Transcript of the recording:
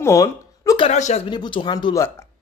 Come on, look at how she has been able to handle her.